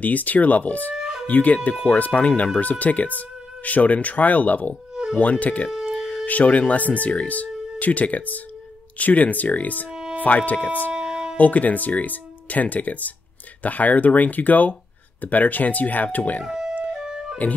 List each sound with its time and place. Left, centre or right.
0.0 s speech: left
0.9 s music: centre
1.2 s speech: left
4.9 s insect: centre
5.2 s speech: left
9.8 s music: centre
10.2 s speech: left
10.9 s music: centre
11.3 s speech: left
16.4 s music: centre